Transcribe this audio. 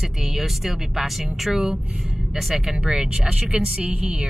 City, you'll still be passing through the second bridge. As you can see here.